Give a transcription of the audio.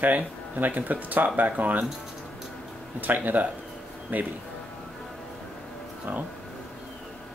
Okay, and I can put the top back on and tighten it up, maybe. Well,